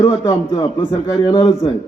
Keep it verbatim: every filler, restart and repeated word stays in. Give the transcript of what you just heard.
आता आमचं आपलं सरकार येणारच आहे.